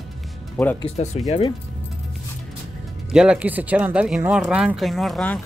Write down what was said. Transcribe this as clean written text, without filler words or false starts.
Por aquí está su llave. Ya la quise echar a andar y no arranca, y no arranca.